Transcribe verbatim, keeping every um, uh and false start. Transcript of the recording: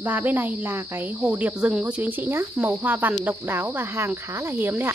Và bên này là cái hồ điệp rừng cô chú anh chị nhá, màu hoa vằn độc đáo và hàng khá là hiếm đấy ạ.